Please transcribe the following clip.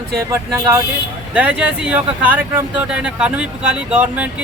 చేపట్టినాం కాబట్టి దయచేసి ఈ యొక్క కార్యక్రమంతో అయినా కనువిప్పు కలిగి గవర్నమెంట్కి.